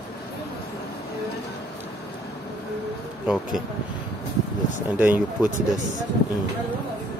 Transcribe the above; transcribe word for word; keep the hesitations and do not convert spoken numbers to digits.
Okay, yes, and then you put this in.